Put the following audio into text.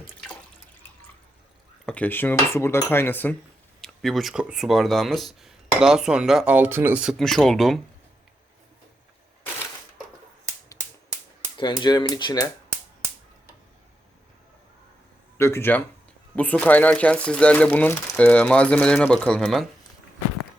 Okey, şimdi bu su burada kaynasın. 1,5 su bardağımız. Daha sonra altını ısıtmış olduğum tenceremin içine dökeceğim. Bu su kaynarken sizlerle bunun malzemelerine bakalım hemen.